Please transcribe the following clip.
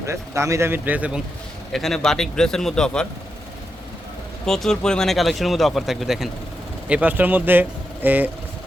Dress, দামি দামি dress এবং এখানে বাটিক ড্রেসের মধ্যে অফার, প্রচুর পরিমাণে কালেকশনের মধ্যে অফার থাকবে। দেখেন এই পাঁচটার মধ্যে।